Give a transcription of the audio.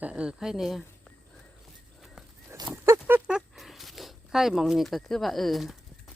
ก็ไข่เนี่ย ไข่หมองนี่ก็คือว่า